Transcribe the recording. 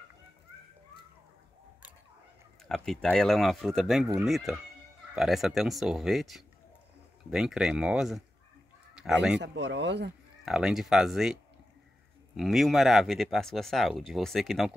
A pitaia, ela é uma fruta bem bonita, parece até um sorvete, bem cremosa, bem saborosa. Além de fazer mil maravilhas para a sua saúde. Você que não